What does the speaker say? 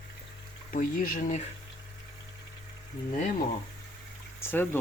Поїжених нема. Це добре.